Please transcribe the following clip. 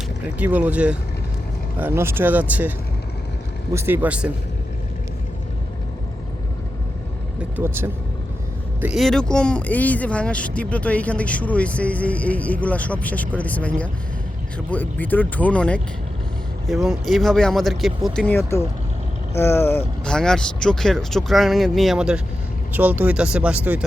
আপনার কি বলবো যে নষ্ট হয়ে যাচ্ছে, বুঝতেই পারছেন, দেখতে পাচ্ছেন। তো এরকম এই যে ভাঙার তীব্রতা এইখান থেকে শুরু হয়েছে, এই যে এইগুলা সব শেষ করে দিছে ভাঙ্গা। ভিতরে ঢোন অনেক, এবং এইভাবে আমাদেরকে প্রতিনিয়ত ভাঙার চোখ রাঙানি নিয়ে আমাদের চলতে হইতাছে, বাঁচতে হইতাছে।